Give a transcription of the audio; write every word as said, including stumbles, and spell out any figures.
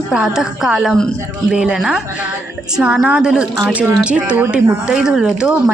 ప్రాతకాలం వేళన స్నానాదులు ఆచరించి తోటి ముత్తైదువులతో.